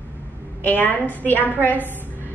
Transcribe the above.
and the Empress.